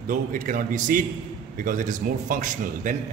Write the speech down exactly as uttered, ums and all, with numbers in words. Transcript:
though it cannot be seen because it is more functional than